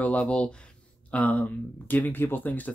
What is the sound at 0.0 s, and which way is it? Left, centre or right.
Speech, left.